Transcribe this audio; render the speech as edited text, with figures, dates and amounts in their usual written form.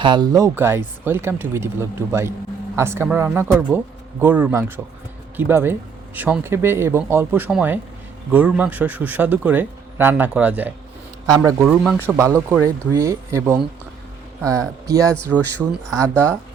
Hello guys, welcome to BD vlog Dubai. আজকে আমরা রান্না করব গরুর মাংস। কিভাবে সংক্ষেপে এবং অল্প সময়ে গরুর মাংস সুস্বাদু করে রান্না করা যায়। আমরা গরুর মাংস ভালো করে ধুয়ে এবং পেঁয়াজ, রসুন, আদা।